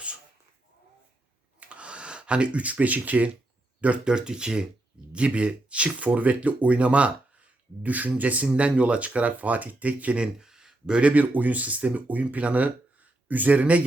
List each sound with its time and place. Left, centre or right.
1.5 s a sound: right
3.8 s speech: right
4.0 s speech: right
5.1 s speech: right
10.3 s a sound: centre
10.9 s speech: right